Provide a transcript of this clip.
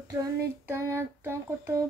Tani.